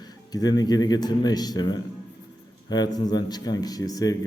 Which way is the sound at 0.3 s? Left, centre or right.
Centre.